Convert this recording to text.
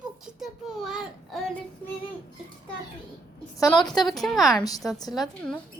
Bu kitabım var. Öğretmenim kitap Sana o kitabı kim vermişti, hatırladın mı?